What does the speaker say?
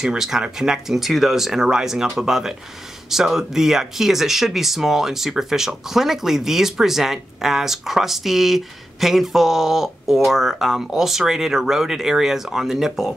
Tumors kind of connecting to those and arising up above it. So the key is it should be small and superficial. Clinically, these present as crusty, painful, or ulcerated, eroded areas on the nipple.